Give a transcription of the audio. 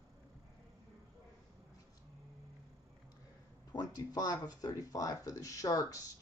25 of 35 for the Sharks,